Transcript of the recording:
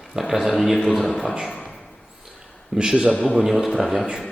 Nakazali nie podrapać, mszy za długo nie odprawiać.